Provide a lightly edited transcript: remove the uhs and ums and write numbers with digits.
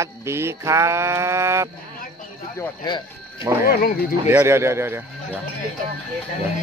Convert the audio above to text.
สดีครับ สุดยอดแท้ โอ้ย ลงยูทูบ เดี๋ยว เดี๋ยว เดี๋ยว